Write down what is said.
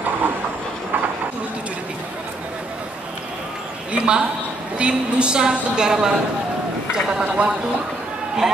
7 detik. 5. Tim Nusa Tenggara Barat, catatan waktu.